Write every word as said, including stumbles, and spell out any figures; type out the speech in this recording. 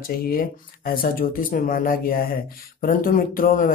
चाहिए, ऐसा ज्योतिष में माना गया है। परंतु मित्रों, मैं।